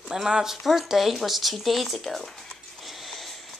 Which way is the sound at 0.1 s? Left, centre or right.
Centre.